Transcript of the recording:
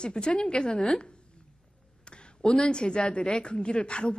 부처님께서는 오는 제자들의 근기를 바로.